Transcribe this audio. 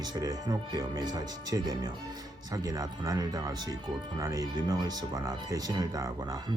위설에 현혹되어 매사 지체되며 사기나 도난을 당할 수 있고 도난의 누명을 쓰거나 배신을 당하거나.